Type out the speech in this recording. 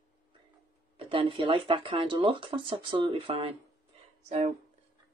But then if you like that kind of look, that's absolutely fine. So.